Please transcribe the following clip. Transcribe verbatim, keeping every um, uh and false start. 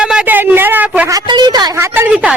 আমাদের নেড়াপুর হাততালি দিতে হয়, হাততালি দিতে হয়।